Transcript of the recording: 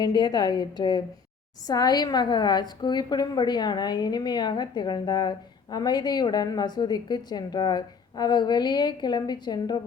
வேண்டியதாயிற்று. சாயி மகராஜ் குறிப்பிடும்படியான இனிமையாகத் திகழ்ந்தார். அமைதியுடன் மசூதிக்குச் சென்றார். அவர் வெளியே கிளம்பிச் சென்ற.